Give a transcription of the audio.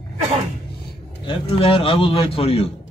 Everywhere I will wait for you.